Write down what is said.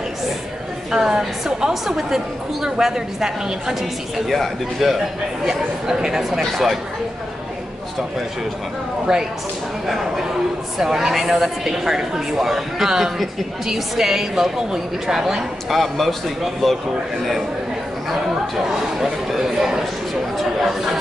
Nice. So also with the cooler weather, does that mean hunting season? Yeah, I did it. Yeah. Okay, that's what I thought. It's like, stop playing shows hunt. Right. So, I mean, I know that's a big part of who you are. Do you stay local? Will you be traveling? Mostly local, and then I go to right up to Illinois. It's only 2 hours.